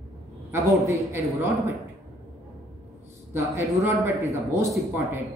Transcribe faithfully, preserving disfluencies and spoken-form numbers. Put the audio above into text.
About the environment. The environment is the most important.